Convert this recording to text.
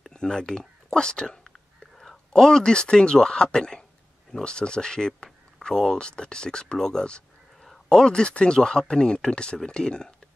nagging question. All these things were happening, censorship, trolls, 36 bloggers. All these things were happening in 2017.